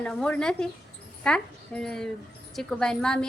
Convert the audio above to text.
Mood નથી કા? ચીકુભાઈ મામી.